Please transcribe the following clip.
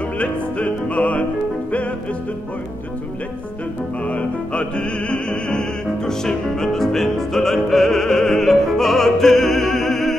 Letzten Mal, und wer es denn heute zum letzten Mal? Adi, du schimmerndes Fensterlein hell, adi.